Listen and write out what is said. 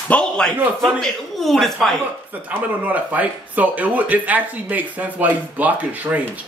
Bolt like, you know what's funny? Ooh, this fight. Saitama don't know how to fight, so it actually makes sense why he's blocking Strange.